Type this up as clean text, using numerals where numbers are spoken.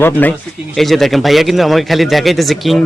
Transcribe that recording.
অভাব নাই। এই যে দেখেন ভাইয়া কিন্তু আমাকে খালি দেখাইতেছে কিং।